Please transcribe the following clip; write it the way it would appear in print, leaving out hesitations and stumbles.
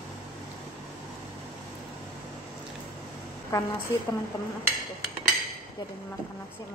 Makan nasi teman-teman, tuh. Jadi makan nasi.